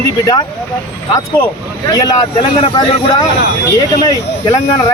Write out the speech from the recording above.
బిడ్డ కాచుకో. ఇలా తెలంగాణ ప్రజలు కూడా ఏకమై తెలంగాణ.